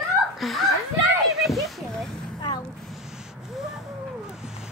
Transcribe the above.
Don't be ridiculous. Ow.